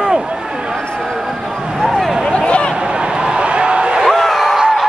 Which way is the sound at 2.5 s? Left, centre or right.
Left.